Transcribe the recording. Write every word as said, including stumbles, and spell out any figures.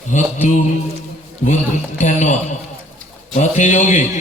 ಹತ್ತು ಒಂದು, ten one. ಮತ್ತೆ ಯೋಗಿ.